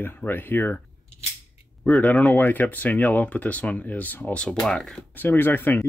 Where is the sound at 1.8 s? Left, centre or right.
Centre.